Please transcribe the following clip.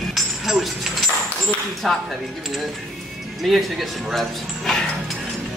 That was a little too top heavy. Give me a minute. Let me actually get some reps.